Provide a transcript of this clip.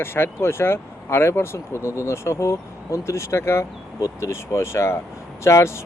60 পয়সা, 2.5% প্রণোদনা সহ 29 টাকা 32 পয়সা। চার্জ।